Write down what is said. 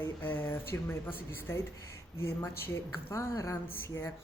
Firmy Pacific State macie gwarancję.